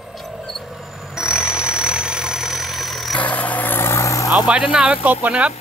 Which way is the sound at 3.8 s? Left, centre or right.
Left.